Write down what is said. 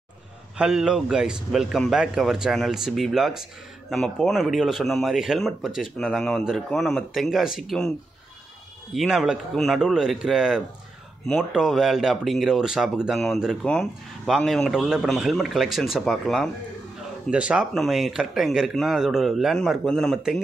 Hello guys, welcome back our channel Sibi Vlogs. நம்ம போன வீடியோவில் சொன்ன மாதிரி ஹெல்மெட் பர்ச்சேஸ் பண்ண தாங்க வந்திருக்கோம். நம்ம தென்காசிக்கும் ஈனா விளக்குக்கும் நடுவில் இருக்கிற மோட்டோ வேர்ல்டு அப்படிங்கிற ஒரு ஷாப்புக்கு தாங்க வந்திருக்கோம். வாங்க, இவங்ககிட்ட உள்ள இப்போ நம்ம ஹெல்மெட் கலெக்ஷன்ஸை பார்க்கலாம். இந்த ஷாப் நம்ம கரெக்டாக எங்கே இருக்குன்னா, அதோட லேண்ட்மார்க் வந்து நம்ம.